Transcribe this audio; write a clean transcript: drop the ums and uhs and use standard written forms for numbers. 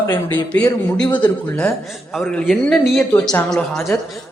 என்னுடைய பெயர் முடிவதற்குள்ள அவர்கள் என்ன நியத்து வச்சாங்களோ ஹாஜத்,